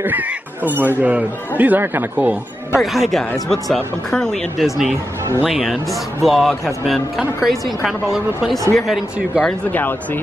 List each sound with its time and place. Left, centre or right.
0.0 s speech: right
2.8 s speech: centre
9.7 s speech: left